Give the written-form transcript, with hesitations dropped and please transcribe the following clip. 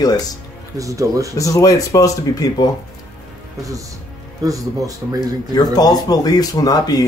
This is delicious. This is the way it's supposed to be, people. This is the most amazing thing. Your false beliefs will not be